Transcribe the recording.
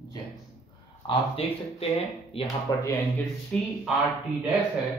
आप देख सकते हैं यहाँ पर जो angle TRT dash है।